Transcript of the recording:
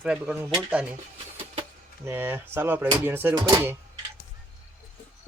Subscribe કરવાનું ભૂલતા નહીં. ને ચાલો, આપણે વિડીયોને શરૂ કરીએ.